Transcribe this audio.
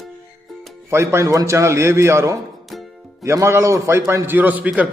5.1 channel ஏவிஆரும் யமகால ஒரு 5.0 speaker.